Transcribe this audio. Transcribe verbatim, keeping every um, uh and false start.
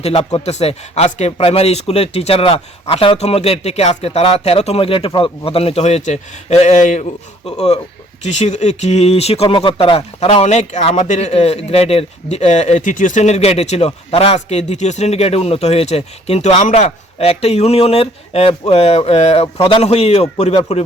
লাভ করতেছে। আজকে প্রাইমারি স্কুলের টিচাররা আঠারোতম গ্রেড থেকে আজকে তারা তেরোতম গ্রেডে পদান্বিত হয়েছে। এ- এই, ও- ও- কৃষি কৃষি কর্মকর্তারা তারা অনেক আমাদের গ্রেডের তৃতীয় শ্রেণীর গ্রেডে ছিল, তারা আজকে দ্বিতীয় শ্রেণীর গ্রেডে উন্নত হয়েছে। কিন্তু আমরা একটা ইউনিয়নের এ, এ, প্রধান হয়েও পরিবার।